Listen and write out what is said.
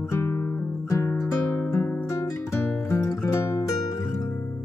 (no speech)